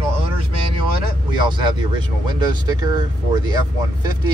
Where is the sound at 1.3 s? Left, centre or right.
Centre.